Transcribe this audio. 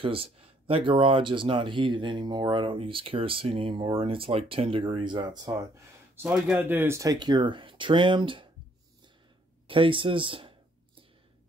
Because that garage is not heated anymore. I don't use kerosene anymore, and it's like 10 degrees outside. So all you got to do is take your trimmed cases.